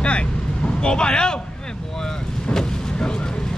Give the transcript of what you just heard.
哎，500了，哎，无啊。